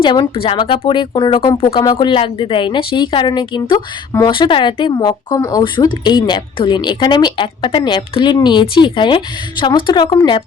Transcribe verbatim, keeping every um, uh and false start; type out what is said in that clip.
যেমন জামা কাপড়ে কোনো রকম পোকামাকড় লাগতে দেয় না, সেই কারণে কিন্তু মশা তাড়াতে মক্ষম ওষুধ এই ন্যাপথলিন। এখানে আমি এক পাতা ন্যাপথলিন নিয়েছি। এখানে সমস্ত রকম ন্যাপ।